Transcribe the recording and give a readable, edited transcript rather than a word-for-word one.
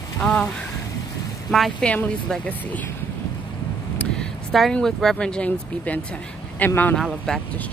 My family's legacy. Starting with Reverend James B. Benton and Mount Olive Baptist.